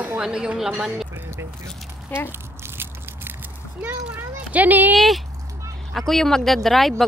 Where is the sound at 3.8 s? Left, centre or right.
Right.